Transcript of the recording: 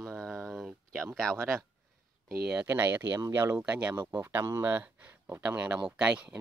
chởm cao hết á. Thì cái này thì em giao lưu cả nhà 100.000 đồng một cây. Em.